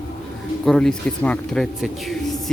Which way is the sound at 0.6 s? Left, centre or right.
Centre.